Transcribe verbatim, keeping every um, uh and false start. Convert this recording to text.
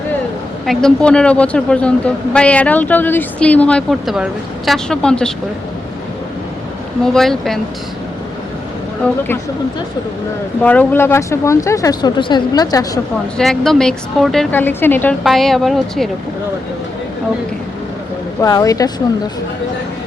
একদম পনেরো বছর পর্যন্ত বা অ্যাডাল্টরাও যদি স্লিম হয় পড়তে পারবে। চারশো পঞ্চাশ করে। Mobile pant, ওকে। পাঁচশো পঞ্চাশ, ছোটগুলো। বড়গুলো পাঁচশো পঞ্চাশ আর ছোটো সাইজগুলো চারশো পঞ্চাশ। একদম এক্সপোর্টের কালেকশন। এটার পায়ে আবার হচ্ছে এরকম। ওকে, ওয়াও, এটা সুন্দর।